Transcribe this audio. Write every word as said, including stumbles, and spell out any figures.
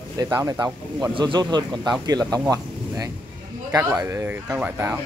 Đây táo này táo cũng còn rốt rốt hơn, còn táo kia là táo ngọt. Đấy. Các loại các loại táo.